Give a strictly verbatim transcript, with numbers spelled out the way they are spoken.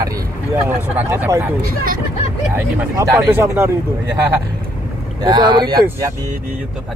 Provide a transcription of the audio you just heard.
Ya, Penelusuran desa apa itu? Menari. Ya, ini masih dicari. Apa desa menari itu? Ya. Ya, Desa Merintis. lihat, lihat di, di YouTube.